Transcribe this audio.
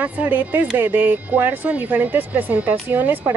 Más aretes de cuarzo en diferentes presentaciones para